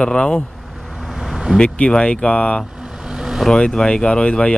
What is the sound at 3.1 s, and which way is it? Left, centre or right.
Vehicle, centre.